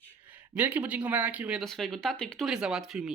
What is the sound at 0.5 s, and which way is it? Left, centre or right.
Speech, right.